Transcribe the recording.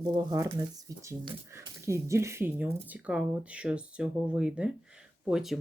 Було гарне цвітіння. Такий дельфініум, цікаво, от що з цього вийде. Потім.